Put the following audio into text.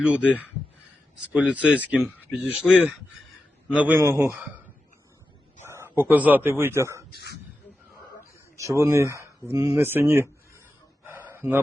Люди з поліцейським підійшли на вимогу показати витяг, що вони внесені на.